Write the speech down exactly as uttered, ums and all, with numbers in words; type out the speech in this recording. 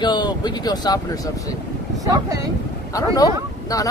Go, we could go shopping or some shit. Shopping? I don't know. No, not.